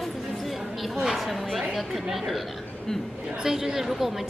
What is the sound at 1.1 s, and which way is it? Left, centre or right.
A woman's voice, centre.